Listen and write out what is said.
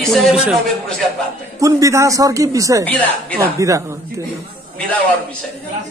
विषयमा नोबेल पुरस्कार प्राप्त। कुन विधा सर कि विषय? विधा। विधा। विधा वा विषय।